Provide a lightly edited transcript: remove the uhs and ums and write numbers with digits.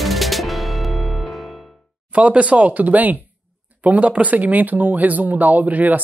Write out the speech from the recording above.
Fala pessoal, tudo bem? Vamos dar prosseguimento no resumo da obra Geração.